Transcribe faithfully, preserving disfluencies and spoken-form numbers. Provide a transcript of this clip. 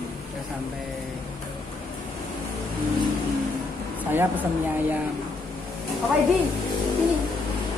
Udah sampai. Hmm, saya pesan mie ayam. Apa ini? Ini.